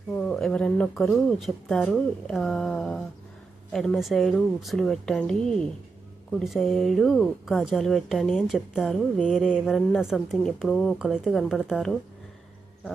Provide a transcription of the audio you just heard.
ఎవరన్నా ఒక్కరు చెప్తారు, ఎడమ సైడు ఉక్సులు పెట్టండి, కుడి సైడు కాజాలు పెట్టండి అని చెప్తారు. వేరే ఎవరన్నా సంథింగ్ ఎప్పుడో ఒకరైతే కనపడతారు.